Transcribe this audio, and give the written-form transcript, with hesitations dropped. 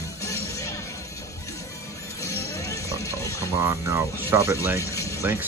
Uh-oh, come on, no. Stop it, Link. Link,